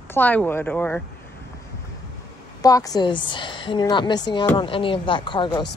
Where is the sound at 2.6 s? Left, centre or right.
Centre.